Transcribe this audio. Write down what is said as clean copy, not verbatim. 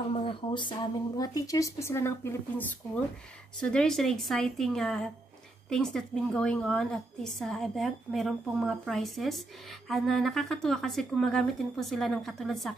Ang mga hosts sa amin. Mga teachers po sila ng Philippine School. So there is an exciting things that been going on at this event. Meron pong mga prizes. And nakakatuwa kasi gumagamit din po sila ng katulad sa